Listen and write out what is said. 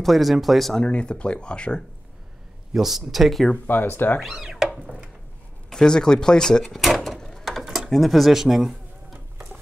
Plate is in place underneath the plate washer. You'll take your BioStack, physically place it in the positioning.